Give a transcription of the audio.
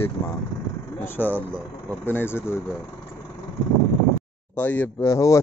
يجمع ما شاء الله، ربنا يزيد ويبارك. طيب هو.